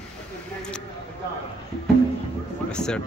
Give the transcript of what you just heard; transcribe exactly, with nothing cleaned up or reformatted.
Sir.